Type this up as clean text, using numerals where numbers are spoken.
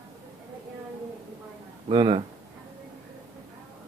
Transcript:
Luna.